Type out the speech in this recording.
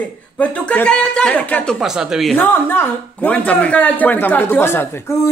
Pues tú qué tú pasaste, vieja? No, no. Cuéntame, cuéntame qué tú pasaste.